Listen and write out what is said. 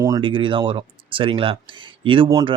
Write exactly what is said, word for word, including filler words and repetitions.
மூணு டிகிரி தான் வரும். சரிங்களா? இது போன்ற.